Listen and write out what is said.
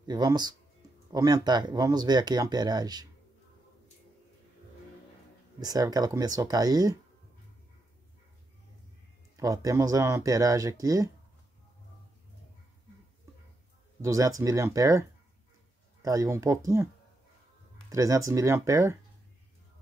E vamos aumentar, vamos ver aqui a amperagem. Observe que ela começou a cair. Ó, temos uma amperagem aqui, 200 mA, caiu um pouquinho, 300 mA.